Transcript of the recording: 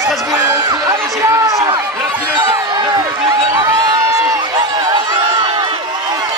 Strasbourg, on retrouve à la deuxième position la pilote de.